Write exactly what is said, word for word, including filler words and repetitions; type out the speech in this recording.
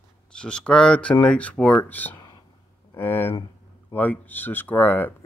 Subscribe to Nate Sports and like, subscribe.